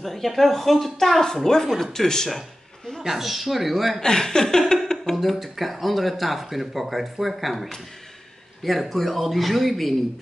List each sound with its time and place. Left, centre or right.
0.0 s a woman's voice: centre
3.0 s speech: centre
4.0 s a woman's voice: centre
5.1 s speech: centre